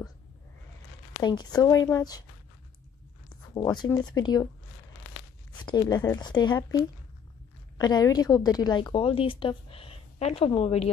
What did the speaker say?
Thank you so very much for watching this video. Stay blessed and stay happy. And I really hope that you like all these stuff. And for more videos,